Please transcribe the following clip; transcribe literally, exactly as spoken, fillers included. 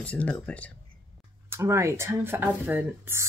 In a little bit. Right, time for adverts.